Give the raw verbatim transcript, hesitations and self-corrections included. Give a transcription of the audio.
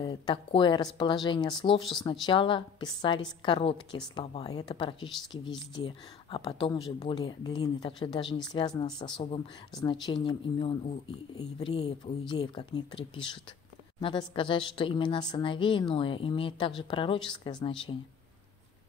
Такое расположение слов, что сначала писались короткие слова, и это практически везде, а потом уже более длинные. Так что это даже не связано с особым значением имен у евреев, у иудеев, как некоторые пишут. Надо сказать, что имена сыновей Ноя имеют также пророческое значение.